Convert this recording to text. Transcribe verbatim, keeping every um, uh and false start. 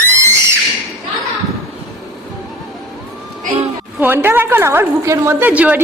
ফোনটা দেখো না, আমার বুকের মধ্যে জড়িয়ে।